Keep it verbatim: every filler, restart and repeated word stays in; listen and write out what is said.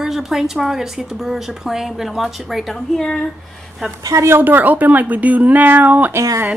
Brewers are playing tomorrow. I gotta see if the Brewers are playing. We're gonna watch it right down here. Have the patio door open like we do now, and